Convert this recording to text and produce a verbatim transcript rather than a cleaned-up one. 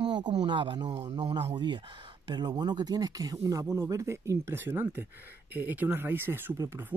Como, como una haba, no, no es una judía. Pero lo bueno que tiene es que es un abono verde impresionante. Eh, echa unas raíces súper profundas.